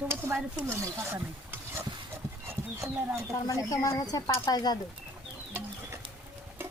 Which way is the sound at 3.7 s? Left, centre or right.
Left.